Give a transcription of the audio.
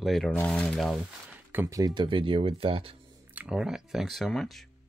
later on, and I'll complete the video with that. All right, thanks so much.